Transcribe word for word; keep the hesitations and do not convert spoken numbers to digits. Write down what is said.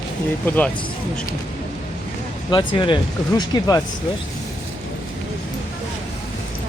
І по двадцять грушки. двадцять гривень. Грушки двадцять, бачите?